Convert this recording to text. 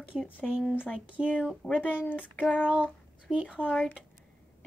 Cute things like cute ribbons, girl, sweetheart.